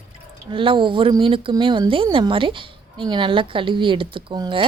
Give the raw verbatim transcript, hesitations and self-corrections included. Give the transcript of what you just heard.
நல்லா ஒவ்வொரு மீனுக்குமே வந்து இந்த மாதிரி நீங்கள் நல்லா கழுவி எடுத்துக்கோங்க.